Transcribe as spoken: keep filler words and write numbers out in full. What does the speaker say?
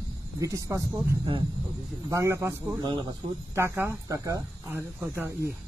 British passport, হ্যাঁ, Bangla passport, Bangla passport, টাকা, টাকা আর কয়টা ইয়ে।